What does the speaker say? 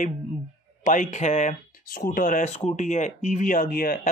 Bike है, scooter है, scooty है, ईवी आ गई है।